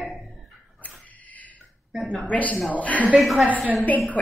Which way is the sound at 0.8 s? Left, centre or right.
Left.